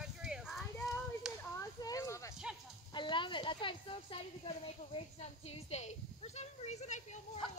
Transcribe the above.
I know, isn't it awesome? I love it. I love it. That's why I'm so excited to go to Maple Ridge on Tuesday. For some reason, I feel more